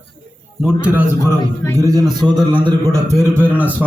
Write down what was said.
మూర్తిరాజుపురం గిరిజన సోదరులందరికీ కూడా పేరు పేరున.